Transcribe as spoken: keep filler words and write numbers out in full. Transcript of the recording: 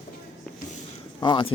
А, це.